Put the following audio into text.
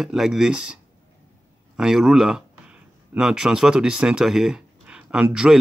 Like this, and your ruler. Now transfer to this center here and draw a